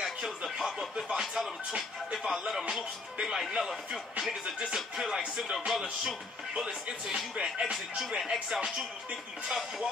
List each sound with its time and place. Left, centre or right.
0.6 s music: centre
0.9 s speech: centre
1.2 s music: centre
2.2 s speech: centre
4.3 s speech: centre
4.7 s speech: centre
5.7 s music: centre
6.5 s speech: centre
9.5 s music: centre